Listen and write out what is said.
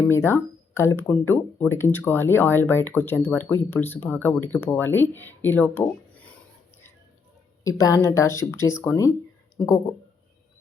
మీద కలుపుకుంటూ ఉడికించుకోవాలి. ఆయిల్ బయటకు వచ్చేంత వరకు ఈ పులుసు బాగా ఉడికిపోవాలి. ఈలోపు ఈ ప్యాన్ అట షిఫ్ట్ చేసుకొని ఇంకొక.